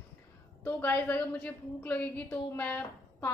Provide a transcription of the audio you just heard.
तो गाइज अगर मुझे भूख लगेगी तो मैं।